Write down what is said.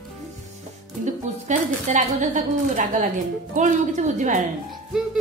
କିନ୍ତୁ ପୁଷ୍କାରେ ଯେତେ ରାଗ ତାକୁ ରାଗ ଲାଗେନି। କଣ ମୁଁ କିଛି ବୁଝିପାରେନି।